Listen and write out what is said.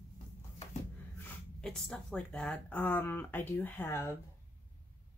It's stuff like that. I do have